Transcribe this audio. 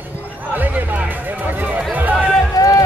Ale nie ma, nie ma, nie ma.